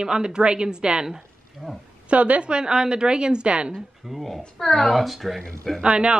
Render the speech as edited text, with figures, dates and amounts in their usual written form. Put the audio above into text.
On the Dragon's Den. Oh. So this went on the Dragon's Den. Cool. I watch Dragon's Den. I know.